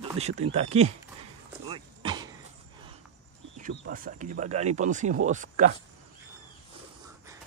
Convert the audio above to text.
Deixa eu tentar aqui. Deixa eu passar aqui devagarinho para não se enroscar.